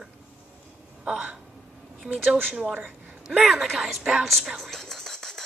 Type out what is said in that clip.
He means ocean water. Man, that guy is bad spelling.